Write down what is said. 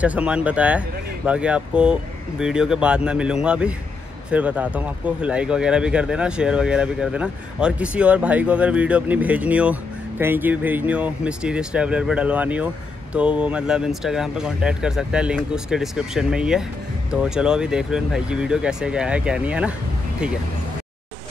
अच्छा सामान बताया है। बाकी आपको वीडियो के बाद मैं मिलूँगा, अभी फिर बताता हूँ आपको। लाइक वगैरह भी कर देना, शेयर वगैरह भी कर देना। और किसी और भाई को अगर वीडियो अपनी भेजनी हो, कहीं की भी भेजनी हो, मिस्टीरियस ट्रैवलर पर डलवानी हो, तो वो मतलब इंस्टाग्राम पर कांटेक्ट कर सकता है, लिंक उसके डिस्क्रिप्शन में ही है। तो चलो अभी देख लो इन भाई की वीडियो कैसे क्या है क्या नहीं है ना, ठीक है।